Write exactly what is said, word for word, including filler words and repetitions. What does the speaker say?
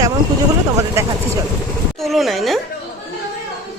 কেমন পুজো হলো তোমাদের দেখাচ্ছি, চলো। তোলো নাই না।